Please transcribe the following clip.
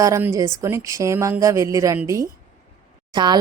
చేసుకుని క్షేమంగా వెళ్ళిరండి. చాలా.